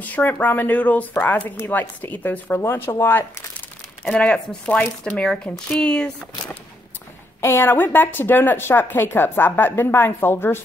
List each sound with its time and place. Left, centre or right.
0.0 s speech: left
4.0 s speech: centre
7.4 s speech: left